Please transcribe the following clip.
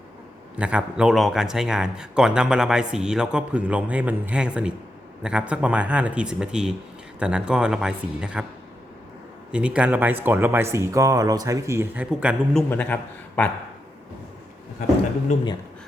นะครับเรารอการใช้งานก่อนนำมาระบายสีเราก็ผึ่งลมให้มันแห้งสนิทนะครับสักประมาณ 5 นาที 10 นาที จากนั้นก็ระบายสีนะครับ ทีนี้การระบายก่อนระบายสีก็เราใช้วิธีใช้พู่กันนุ่มๆนะครับ ปัด นะครับพู่กันนุ่มๆเนี่ย